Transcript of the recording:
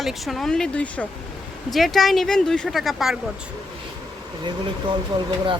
Collection only 200, যেটাই নেবেন 200 টাকা পার গজ। এগুলো একটু অল্প অল্প করে।